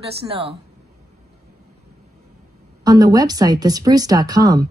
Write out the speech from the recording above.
The snow. On the website thespruce.com.